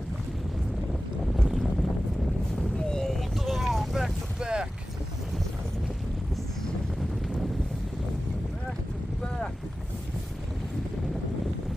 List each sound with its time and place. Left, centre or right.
1.3 s boat: centre
2.8 s vehicle: centre
3.2 s vehicle: centre
4.4 s boat: right